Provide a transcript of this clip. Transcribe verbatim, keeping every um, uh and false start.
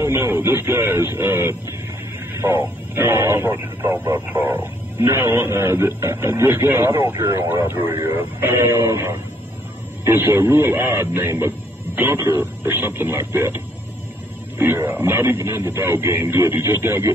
No, this guy is, uh... Oh, uh, I thought you were talking about Charles. No, uh, th- uh, this guy... I don't care about who he is. Uh, it's a real odd name, a Gunker or something like that. He's yeah. not even in the dog game good. He's just now getting